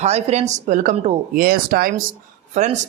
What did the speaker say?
Hi friends, welcome to AS Times. Friends,